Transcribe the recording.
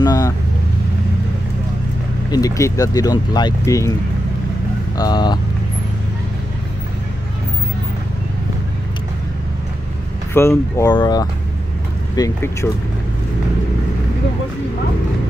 Indicate that they don't like being filmed or being pictured.